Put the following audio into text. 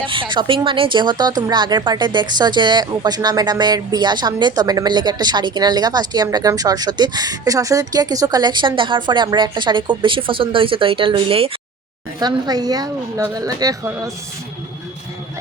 Shopping মানে যেহেতু তোমরা আগের পার্টে দেখছো যে উপাসনা ম্যাডামের বিয়া সামনে, তো ম্যাডামের লেগে একটা শাড়ি কেনার লেগা ফার্স্টে আমরা গেলাম সরস্বতী। তো সরস্বতীত গিয়ে কিছু কালেকশন দেখার পরে আমরা একটা শাড়ি খুব বেশি পছন্দ হয়েছে, তো এটা লইলেই। বেতন পাইয়া লগে লগে খরচ।